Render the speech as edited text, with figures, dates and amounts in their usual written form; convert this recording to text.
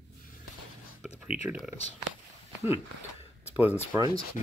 But the Preacher does. It's a pleasant surprise.